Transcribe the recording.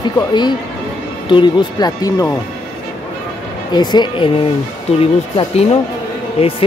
Y Turibús Platino. Ese en el Turibús Platino, ese